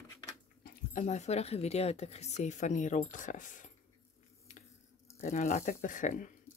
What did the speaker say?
In my vorige video het ek gesê van die rotgif. Ok, nou laat ek begin.